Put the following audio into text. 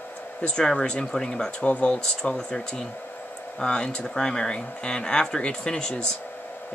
This driver is inputting about 12 volts, 12 to 13, into the primary, and after it finishes,